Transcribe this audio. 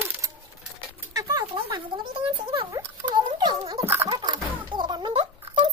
അടുത്തതായിട്ടുള്ള ഇതാണ്. ഇതിന്റെ വീഡിയോ ഞാൻ ചെയ്തായിരുന്നു. ലിങ്ക് വേണമെങ്കിൽ ഞാൻ ഡിസ്ക്രിപ്ഷനിൽ കൊടുക്കാം. ഇതിൽ ഗമ്മുണ്ട്.